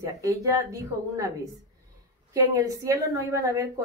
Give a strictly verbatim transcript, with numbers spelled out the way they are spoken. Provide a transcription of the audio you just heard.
Ella dijo una vez que en el cielo no iban a haber